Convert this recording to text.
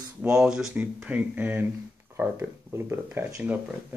Walls just need paint and carpet. A little bit of patching up right there.